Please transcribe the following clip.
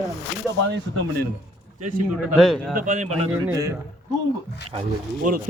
இந்த பாதையும் சுத்தம் பண்ணிருங்க. ஜேசிபி விட்டு இந்த பாதையும் பண்ண சொல்லிட்டு தூம்பு ஒரு.